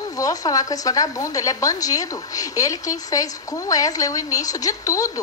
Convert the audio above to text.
Vou falar com esse vagabundo, ele é bandido. Ele quem fez com o Wesley o início de tudo.